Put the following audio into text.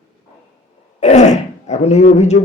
এখন এই অভিযোগ।